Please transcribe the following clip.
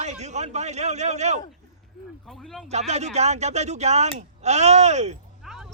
ถือค้อนไปเร็วเร็วเร็ว จับได้ทุกอย่างจับได้ทุกอย่าง เออ